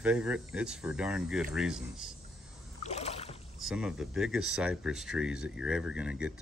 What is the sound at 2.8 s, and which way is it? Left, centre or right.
Rowboat, left.